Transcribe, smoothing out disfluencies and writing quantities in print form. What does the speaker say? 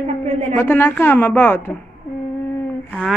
Bota na cama, bota. Ah,